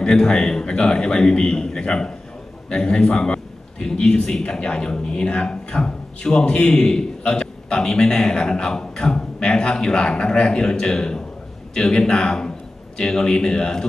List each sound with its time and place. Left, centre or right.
0.0 s a man's voice: centre